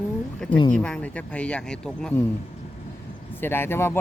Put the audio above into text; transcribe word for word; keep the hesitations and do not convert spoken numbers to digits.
ก็จะกี่วางเลยจักไผอยากให้ตกเนาะ อืม เสียดายแต่ว่าบ่